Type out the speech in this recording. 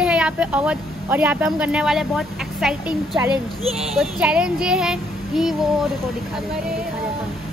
है यहाँ पे अवध और यहाँ पे हम करने वाले बहुत एक्साइटिंग चैलेंज। तो चैलेंज ये है कि वो देखो दिखा देता हूँ।